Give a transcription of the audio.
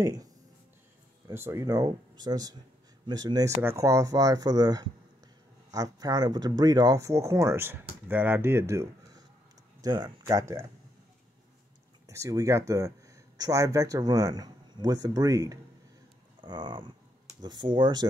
Me. And so, you know, since Mr. Nate said I qualified for the, I pounded with the breed all four corners. That I did do. Done. Got that. See, we got the trivector run with the breed. The force.